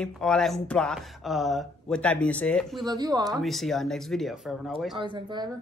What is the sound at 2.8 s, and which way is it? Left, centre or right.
Speech, centre.